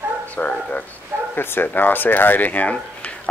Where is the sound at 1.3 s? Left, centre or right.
Left.